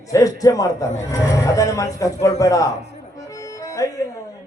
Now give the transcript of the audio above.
ಚೇಷ್ಟೆ ಮಾಡ್ತಾನೆ, ಅದನ್ನ ಮನ್ಸಿಗೆ ಹಚ್ಕೊಳ್ಬೇಡ. ಅಯ್ಯ.